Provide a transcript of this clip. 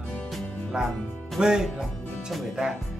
làm thuê làm mướn cho người ta.